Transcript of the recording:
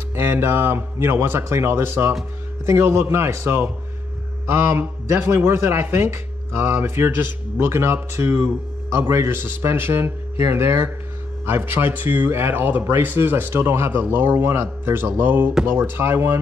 And you know, once I clean all this up, I think it'll look nice. So definitely worth it, I think. If you're just looking up to upgrade your suspension here and there. I've tried to add all the braces. I still don't have the lower one. There's a lower tie one.